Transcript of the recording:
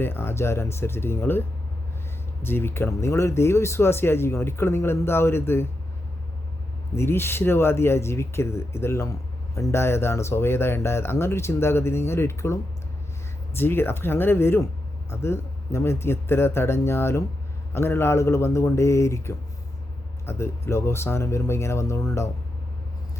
ആചാരം അനുസരിച്ചിട്ട് നിങ്ങൾ ജീവിക്കണം. നിങ്ങളൊരു ദൈവവിശ്വാസിയായി ജീവിക്കണം. ഒരിക്കലും നിങ്ങൾ എന്താവരുത്, നിരീശ്വരവാദിയായി ജീവിക്കരുത്. ഇതെല്ലാം ഉണ്ടായതാണ്, സ്വവേദ ഉണ്ടായത്, അങ്ങനെ ഒരു ചിന്താഗതി നിങ്ങൾ ഒരിക്കലും ജീവിക്കരുത്. പക്ഷെ അങ്ങനെ വരും. അത് നമ്മൾ എത്ര തടഞ്ഞാലും അങ്ങനെയുള്ള ആളുകൾ വന്നുകൊണ്ടേയിരിക്കും. അത് ലോകാവസാനം വരുമ്പോൾ ഇങ്ങനെ വന്നുകൊണ്ടുണ്ടാവും.